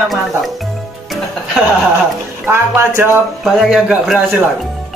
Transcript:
Mantap. Aku aja banyak yang nggak berhasil aku.